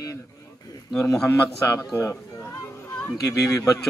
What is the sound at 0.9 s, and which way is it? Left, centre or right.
Speech, left.